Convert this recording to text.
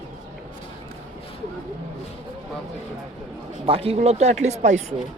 বাকিগুলো তো অ্যাটলিস্ট পাইছো।